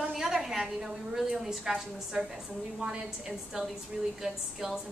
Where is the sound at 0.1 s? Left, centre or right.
Centre.